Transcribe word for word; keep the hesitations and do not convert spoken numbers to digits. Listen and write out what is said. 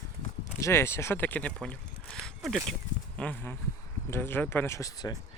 Джесі, що таке, не поняв? Ну, таке. Угу. Вже, вже, певне, щось це.